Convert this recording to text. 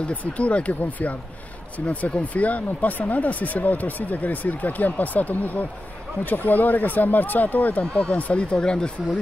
De futuro hay que confiar. Si no se confía, no pasa nada si se va a otro sitio. Quiere decir que aquí han pasado muchos jugadores que se han marchado y tampoco han salido grandes futbolistas.